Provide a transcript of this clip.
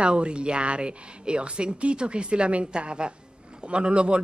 A origliare e ho sentito che si lamentava. Ma non lo vuol.